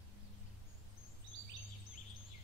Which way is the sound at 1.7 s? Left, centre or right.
Left.